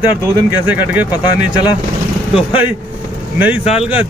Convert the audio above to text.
यार 2 दिन कैसे कट गए पता नहीं चला। तो भाई नई साल का।